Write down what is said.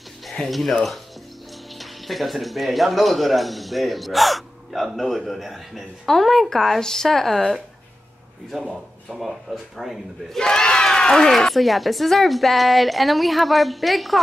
And you know, take her to the bed. You all know it go down in the bed, bro. You all know it go down in the bed. Oh my gosh, shut up. What you talking about? You talking about us praying in the bed. This is our bed, and then we have our big closet.